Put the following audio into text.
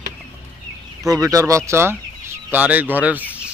প্রভিটার বাচ্চা, তার এই ঘরের।